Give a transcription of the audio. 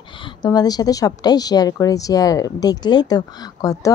তোমাদের সাথে সবটাই শেয়ার করেছি। আর দেখলেই তো কত।